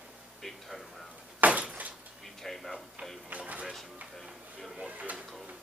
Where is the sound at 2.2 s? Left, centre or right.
Centre.